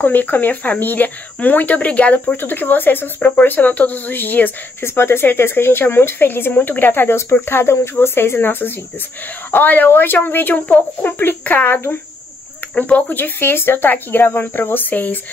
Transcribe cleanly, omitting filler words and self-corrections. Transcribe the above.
Comigo, com a minha família. Muito obrigada por tudo que vocês nos proporcionam todos os dias. Vocês podem ter certeza que a gente é muito feliz e muito grata a Deus por cada um de vocês em nossas vidas. Olha, hoje é um vídeo um pouco complicado, um pouco difícil de eu estar aqui gravando pra vocês.